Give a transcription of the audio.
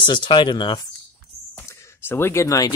This is tight enough so we get an idea.